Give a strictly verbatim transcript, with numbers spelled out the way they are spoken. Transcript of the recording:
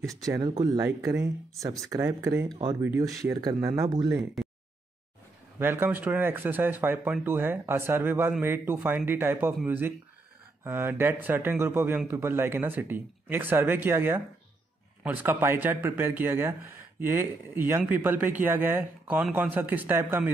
इस चैनल को लाइक करें, सब्सक्राइब करें और वीडियो शेयर करना ना भूलें। Welcome student, exercise five point two है। A survey was made to find the type of music that certain group of young people like in a city. एक सर्वे किया गया और इसका pie chart prepare किया गया। ये यंग पीपल पे किया गया है, कौन कौन सा किस टाइप का।